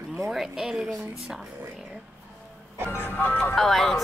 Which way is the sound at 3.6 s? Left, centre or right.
Centre.